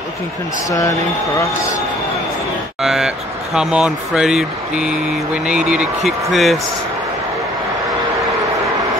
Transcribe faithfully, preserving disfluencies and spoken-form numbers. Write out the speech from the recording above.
Looking concerning for us. Alright, come on, Freddie. We need you to kick this.